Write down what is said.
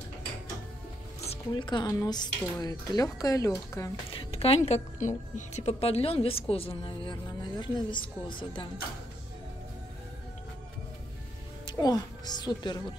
Сколько оно стоит? Легкое-легкое. Ткань как, ну, типа под лен, вискоза, наверное. Наверное, вискоза, да. О, супер. Вот.